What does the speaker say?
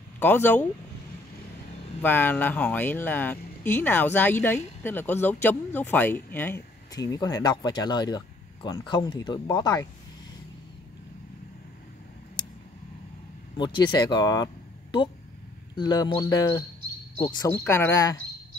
Có dấu và là hỏi là ý nào ra ý đấy, tức là có dấu chấm, dấu phẩy đấy, thì mới có thể đọc và trả lời được, còn không thì tôi bó tay. Một chia sẻ của Tuốc Le Monde, cuộc sống Canada.